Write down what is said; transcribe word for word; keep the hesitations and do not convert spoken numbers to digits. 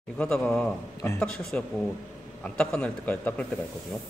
이거 하다가 까딱 실수해갖고 안 닦아낼 때까지 닦을 때가 있거든요.